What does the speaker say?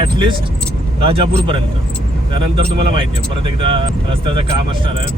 At least राजापूरपर्यंत. त्यानंतर तुम्हाला माहिती आहे, परत एकदा रस्त्याचं काम असणार आहे.